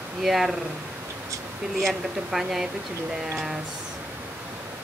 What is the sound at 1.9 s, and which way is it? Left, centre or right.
Speech, centre.